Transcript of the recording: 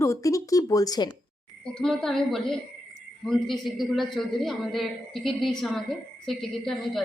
তিনি কি বলছেন। প্রথমত আমি বলি, মন্ত্রী সিদ্দিকুল্লাহ চৌধুরী আমাদের টিকিট দিয়েছে আমাকে, সেই টিকিটটা আমি।